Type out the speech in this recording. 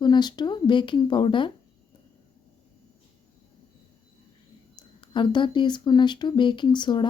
ಸ್ಪೂನಷ್ಟು baking powder, ಅರ್ಧ tea ಸ್ಪೂನಷ್ಟು ಬೇಕಿಂಗ್ ಸೋಡಾ.